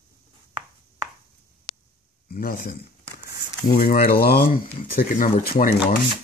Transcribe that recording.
Nothing. Moving right along, ticket number 21.